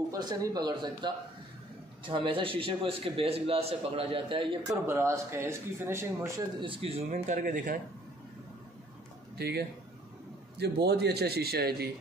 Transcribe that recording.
ऊपर से नहीं पकड़ सकता, हमेशा शीशे को इसके बेस ग्लास से पकड़ा जाता है। ये पर ब्रास का है, इसकी फिनिशिंग मुर्शिद, इसकी जूमिंग करके दिखाएं, ठीक है। ये बहुत ही अच्छा शीशा है जी।